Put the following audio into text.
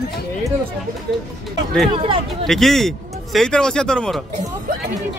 ଟିକି, ସେଇଥିରେ ବସିବା ତୋର ମୋର।